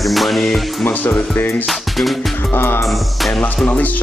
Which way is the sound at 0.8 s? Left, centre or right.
Left.